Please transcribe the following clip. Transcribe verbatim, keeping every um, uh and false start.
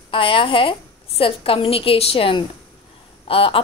आया है self communication.